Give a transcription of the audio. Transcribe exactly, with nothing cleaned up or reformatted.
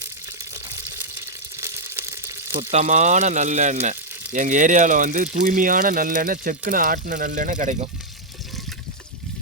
சுத்தமான நல்லெண்ணெய். எங்கள் ஏரியாவில் வந்து தூய்மையான நல்லெண்ணெய், செக்குன்னு ஆட்டின நல்லெண்ணெய் கிடைக்கும்.